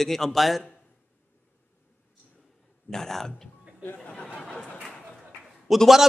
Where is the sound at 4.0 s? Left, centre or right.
Left.